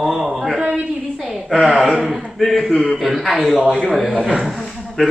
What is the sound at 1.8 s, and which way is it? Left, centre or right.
A man's voice, centre.